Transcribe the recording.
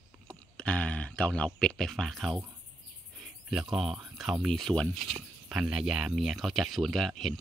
เกาเหลาเป็ดไปฝากเขา แล้วก็เขามีสวน ภรรยาเมียเขาจัดสวนก็เห็น